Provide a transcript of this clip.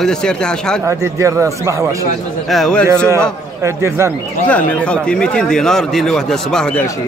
هذا السعر تاعها شحال؟ هذه دير صباح وعشية. وين السومه؟ دير 20. 20 خوتي، 200 دينار دير له وحده صباح وحده عشية.